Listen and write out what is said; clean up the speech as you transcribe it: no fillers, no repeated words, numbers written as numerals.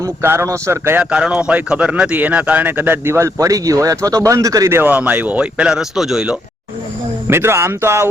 અમુક કારણોસર, કયા કારણો હોય ખબર નથી, એના કારણે કદાચ દિવાલ પડી ગઈ હોય અથવા તો બંધ કરી દેવામાં આવ્યો હોય. પેલા રસ્તો જોઈ લો મિત્રો. આમ તો આ.